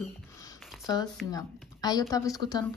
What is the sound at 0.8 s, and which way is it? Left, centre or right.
Speech, centre.